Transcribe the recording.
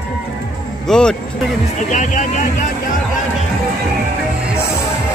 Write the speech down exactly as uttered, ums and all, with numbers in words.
Good.